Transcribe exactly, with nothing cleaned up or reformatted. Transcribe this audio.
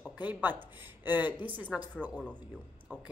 Okay, but uh, this is not for all of you. Okay.